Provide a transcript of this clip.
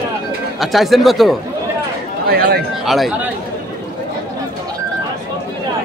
আর চাইছেন কত? আড়াই।